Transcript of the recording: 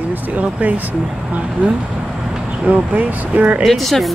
Dat is de Europese. Europees. Dit is een